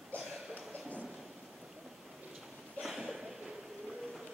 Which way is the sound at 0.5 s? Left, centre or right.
Right.